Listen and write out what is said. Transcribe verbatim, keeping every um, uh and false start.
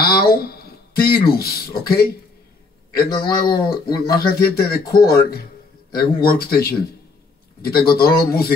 Nautilus, ¿ok? Es lo nuevo, más reciente de Korg, es un workstation. Aquí tengo todos los músicos.